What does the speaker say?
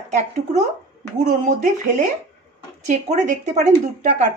এক টুকরো গুড় ওর মধ্যে ফেলে চেক করে দেখতে পারেন দুধটা।